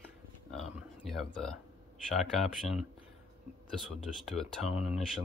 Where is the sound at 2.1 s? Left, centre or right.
Centre.